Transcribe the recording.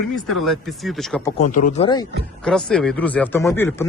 Містер, LED підсвіточка по контуру дверей. Красивий, друзі, автомобіль.